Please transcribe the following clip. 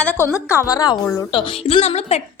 അതൊക്കെ ഒന്ന് കവറാവുള്ളൂ കേട്ടോ. ഇത് നമ്മൾ പെട്ടെന്ന്.